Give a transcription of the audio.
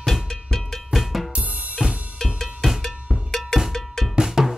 (no speech)